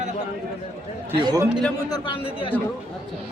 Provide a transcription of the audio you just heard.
কি?